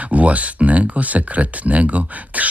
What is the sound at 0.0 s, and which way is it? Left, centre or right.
Speech, right.